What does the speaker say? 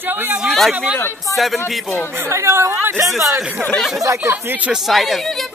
This is YouTube Like meetup. 7 people. I know, I want my 10 bucks. This is like the future site of.